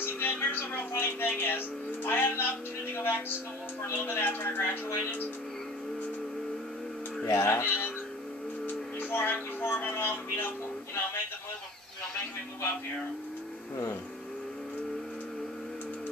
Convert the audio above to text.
See, then here's the real funny thing is, I had an opportunity to go back to school for a little bit after I graduated. Yeah. I did. Before my mom, made the move, making me move up here. Hmm.